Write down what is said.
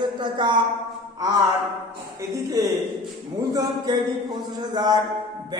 টাকা, আর এদিকে মূলধন ক্রেডিট 50,000।